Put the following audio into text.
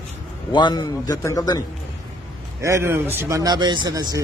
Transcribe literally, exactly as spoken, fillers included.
Waan jettan qabdanii? Simannaa ba'ee sanas.